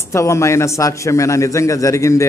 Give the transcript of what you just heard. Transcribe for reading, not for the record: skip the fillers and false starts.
వాస్తవమైన సాక్ష్యమేనా, నిజంగా జరిగిందే?